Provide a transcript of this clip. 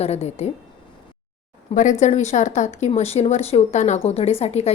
देते. बरेच जण विचारतात की मशीनवर शिवताना गोधडीसाठी काही.